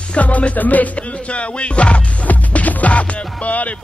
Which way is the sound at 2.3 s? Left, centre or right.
Left.